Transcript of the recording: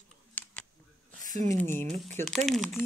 Feminino que eu tenho.